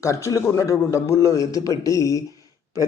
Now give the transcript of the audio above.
ఖర్చులకు ఉన్నటువంటి డబ్బుల్లో ఎత్తిపెట్టి.